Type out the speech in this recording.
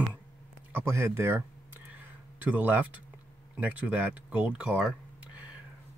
Up ahead there, to the left, next to that gold car,